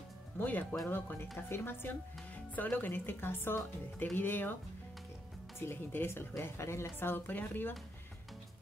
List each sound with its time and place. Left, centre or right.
0.4 s speech: left
5.7 s speech: left